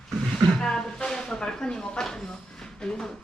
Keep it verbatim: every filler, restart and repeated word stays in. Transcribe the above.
아까 저쪽에서 발코니 못 봤던 거 여기서.